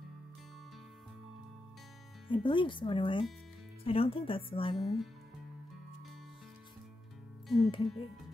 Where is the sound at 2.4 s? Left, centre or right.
Centre.